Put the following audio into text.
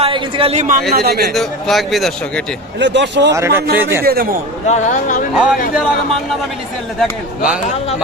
1 ইঞ্চি খালি মাংনা দামে। কিন্তু ফ্লেকভি দর্শক এটি। এলে দর্শক আর এটা ফ্রিজিয়ান। মাংনা দামে দিয়ে দেবো। হ্যাঁ, ঈদের আগে মাংনা দামে নিচে এলে দেখেন।